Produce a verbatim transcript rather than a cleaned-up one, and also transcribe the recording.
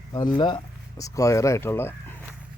നല്ല സ്ക്വയറായിട്ടുള്ള.